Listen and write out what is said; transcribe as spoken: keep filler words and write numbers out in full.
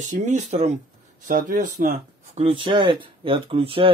Симистором, соответственно, включает и отключает.